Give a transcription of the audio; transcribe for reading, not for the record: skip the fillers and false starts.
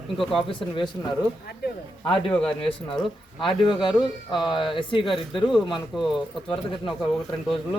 ఇంకొక ఆఫీసర్ని వేస్తున్నారు, ఆర్డీఓ గారిని వేస్తున్నారు. ఆర్డీఓ గారు, ఎస్సీ గారు ఇద్దరు మనకు త్వరితగతిన ఒక 1-2 రోజుల్లో.